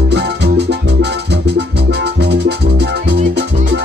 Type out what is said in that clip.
(no speech)